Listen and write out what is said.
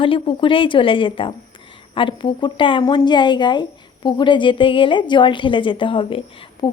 তাহলে পুকুরেই চলে যেতাম। আর পুকুরটা এমন জায়গায়, পুকুরে যেতে গেলে জল ঠেলে যেতে হবে।